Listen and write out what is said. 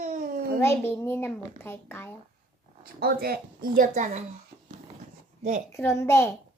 왜 미니는 못할까요? 어제 이겼잖아요. 네. 그런데.